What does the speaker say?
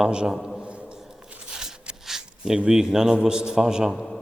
Jakby ich na nowo stwarza.